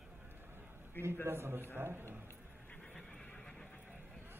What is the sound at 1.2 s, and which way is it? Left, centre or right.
A man's voice, right.